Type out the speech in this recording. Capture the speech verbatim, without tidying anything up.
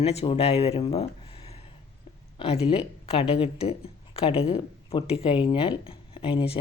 എണ്ണ ചൂടായി വരുമ്പോൾ അതിൽ കടുകിട്ട്, കടുക് പൊട്ടിക്കഴിഞ്ഞാൽ അതിന്.